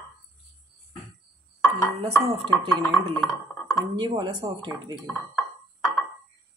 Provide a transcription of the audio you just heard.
നല്ല സോഫ്റ്റ് ആയിട്ടിരിക്കണേ, കണ്ടില്ലേ? പഞ്ഞി പോലെ സോഫ്റ്റ് ആയിട്ടിരിക്കണം.